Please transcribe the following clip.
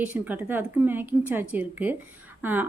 காட்டுது. அதுக்கு making charge இருக்குது.